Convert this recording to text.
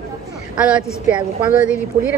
Allora ti spiego, quando la devi pulire.